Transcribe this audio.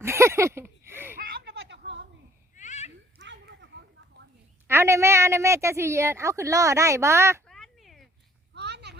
ถามแล้วบ่เจ้าของนี่ เอาในแม่ เอาในแม่ เจ้าสิเอาขึ้นล้อได้บ่ ค้อนน่ะ